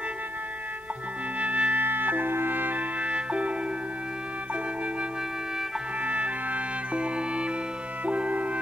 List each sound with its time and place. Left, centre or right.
1.4 s music: right
1.8 s music: right
3.0 s music: right
6.0 s music: right
8.0 s music: right